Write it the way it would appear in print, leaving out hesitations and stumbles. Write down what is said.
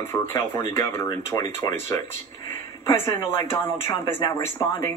For California governor in 2026. President-elect Donald Trump is now responding.